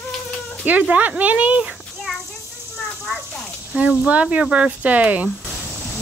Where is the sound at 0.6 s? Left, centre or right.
Right.